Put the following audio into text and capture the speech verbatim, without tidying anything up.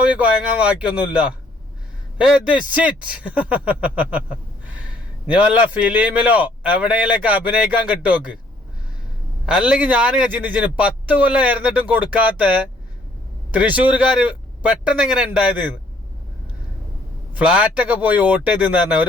കൊയങ്ങാൻ ബാക്കിയൊന്നുമില്ല. ഏ the shit. നീ വല്ല ഫിലിമിലോ എവിടെയെങ്കിലൊക്കെ അഭിനയിക്കാൻ കിട്ടുമോക്ക്. അല്ലെങ്കിൽ ഞാനിങ്ങനെ ചിന്തിച്ചിന്, പത്ത് കൊല്ലം എരന്നിട്ടും കൊടുക്കാത്ത തൃശ്ശൂർക്കാര് പെട്ടെന്ന് എങ്ങനെ ഉണ്ടായത്? ഫ്ലാറ്റൊക്കെ പോയി വോട്ട് ചെയ്ത് പറഞ്ഞ ഒരു.